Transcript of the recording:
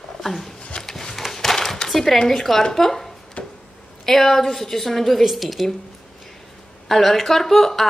Allora, si prende il corpo e oh, giusto, ci sono due vestiti. Allora, il corpo ha